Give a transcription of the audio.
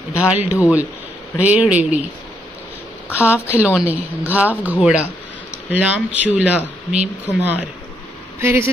ढाल ढोल, ढे रेड़ी, खाफ खिलौने, घाफ घोड़ा, लाम चूल्हा, मीम कुम्हार। फिर इसी।